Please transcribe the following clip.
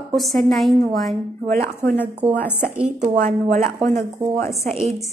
Ko sa 91, wala ko nagkuha sa 81, wala ko nagkuha sa 80.